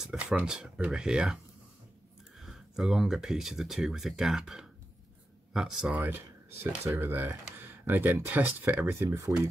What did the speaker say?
At the front over here, the longer piece of the two with a gap, that side sits over there. And again, test fit everything before you